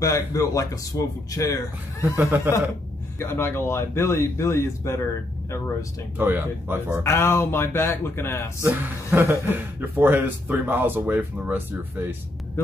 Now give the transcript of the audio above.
Back built like a swivel chair. I'm not gonna lie, Billy is better at roasting. Oh yeah, by far. Ow, my back looking ass. Your forehead is 3 miles away from the rest of your face.